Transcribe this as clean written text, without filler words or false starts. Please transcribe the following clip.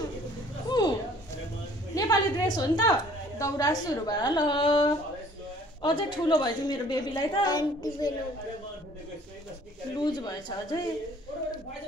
Nepali dress हो नि त। दौरा सुरुवाल। अझै ठुलो भएछ मेरो बेबीलाई त। लुज भएछ अझै।